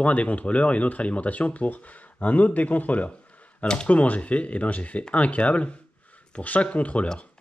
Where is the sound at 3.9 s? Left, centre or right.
Left.